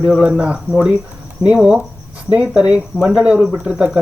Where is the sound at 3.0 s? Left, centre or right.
Centre.